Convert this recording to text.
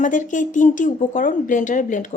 আমাদেরকে এই তিনটি উপকরণ ব্লেন্ডারে ব্লেন্ড।